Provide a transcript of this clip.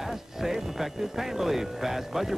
Fast, safe, effective pain relief. Fast budget.